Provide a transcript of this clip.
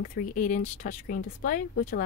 3 8-inch touchscreen display, which allows